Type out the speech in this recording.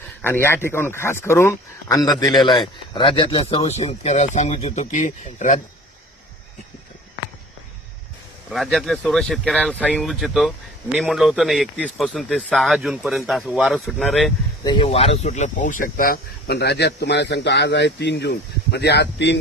आणि या ठिकाणी खास करून अंदाज दिलेला आहे. राज्यातल्या सर्व शेतकऱ्याला सांगू इच्छितो की राज्यातल्या सर्व शेतकऱ्याला सांगू इच्छितो, मी म्हणलं होतं ना 31 पासून ते 6 जून पर्यंत असं वारं सुटणार आहे, तर हे वारं सुटलं पाहू शकता. पण राज्यात तुम्हाला सांगतो, आज आहे 3 जून, म्हणजे आज 3.